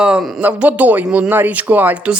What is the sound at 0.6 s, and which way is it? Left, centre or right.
Speech, right.